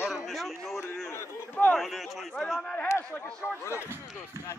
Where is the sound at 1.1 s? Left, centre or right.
Left.